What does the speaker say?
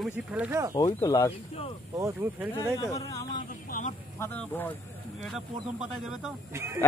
তুমি ছিপ ফেলেছো? ওই তো লাস্ট। ও তুমি ফেলছো তাই তো? আমার এটা প্রথম পাতায় দেবে তো।